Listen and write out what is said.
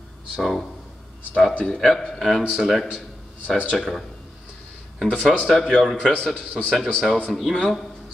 So start the app and select SizeChecker. In the first step, you are requested to send yourself an email.